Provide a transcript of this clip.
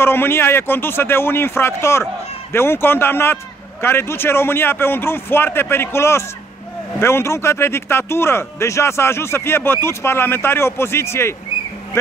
România e condusă de un infractor, de un condamnat care duce România pe un drum foarte periculos, pe un drum către dictatură. Deja s-a ajuns să fie bătuți parlamentarii opoziției.